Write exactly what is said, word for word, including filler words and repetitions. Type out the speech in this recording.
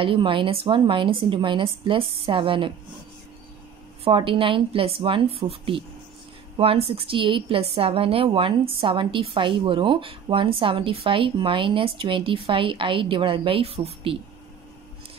Value minus one minus into minus plus seven forty nine plus one fifty one sixty eight plus seven one seventy five வரும். One seventy five minus twenty five i divide by fifty.